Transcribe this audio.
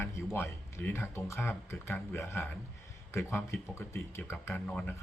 หิวบ่อย หรือในทางตรงข้ามเกิดการเบื่ออาหาร เกิดความผิดปกติเกี่ยวกับการนอนนะ